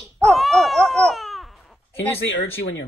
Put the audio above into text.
Can you say Urchi when you're